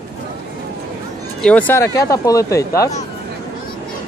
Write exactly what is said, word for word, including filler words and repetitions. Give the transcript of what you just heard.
І оця ракета полетить, так?